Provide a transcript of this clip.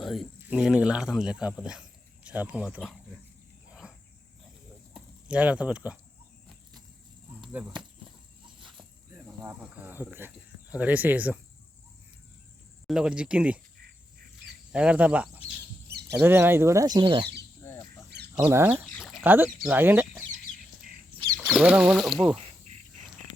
అది నేను ఇలా ఆడుతానులే, కాకపోతే చేప మాత్రం జాగ్రత్త పెట్టుకో. అక్కడ వేసే వేసు. ఒకటి చిక్కింది, జాగ్రత్త బా. పెద్దదేనా ఇది కూడా చిన్నదా? అవునా? కాదు, రాగండి దూరంగా ఉంది. అబ్బో.